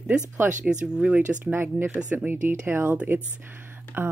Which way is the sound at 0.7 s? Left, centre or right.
Centre.